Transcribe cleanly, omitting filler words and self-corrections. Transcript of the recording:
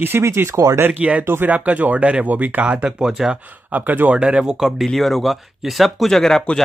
किसी भी चीज़ को ऑर्डर किया है तो फिर आपका जो ऑर्डर है वो अभी कहाँ तक पहुंचा, आपका जो ऑर्डर है वो कब डिलीवर होगा, ये सब कुछ अगर आपको।